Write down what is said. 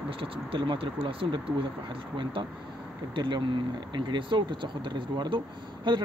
باش كتبدل ال matriculación، كدوزها في واحد ال cuenta، كدير لهم ingreso وكتاخذ ال resguardo. هذا.